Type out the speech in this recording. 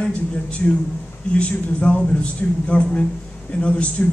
To get to the issue of development of student government and other student.